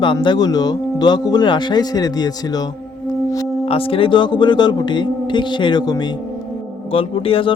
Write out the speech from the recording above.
বান্দাগুলো দোয়া কবুলের আশাই ছেড়ে দিয়েছিল। আজকের এই দোয়া কবুলের গল্পটি ঠিক সেই রকমই। গল্পটি আজ।